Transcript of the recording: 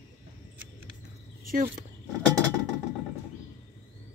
चुप।